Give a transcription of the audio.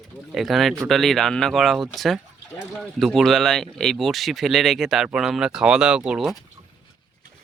এখানে টোটালি রান্না করা হচ্ছে দুপুরবেলায়। এই বড়শি ফেলে রেখে তারপর আমরা খাওয়া দাওয়া করব।